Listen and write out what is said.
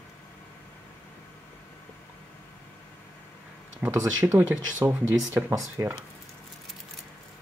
Водозащита у этих часов 10 атмосфер.